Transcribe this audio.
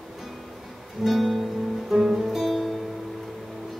(no speech)